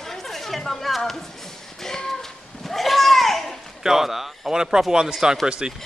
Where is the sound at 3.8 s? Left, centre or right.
Centre.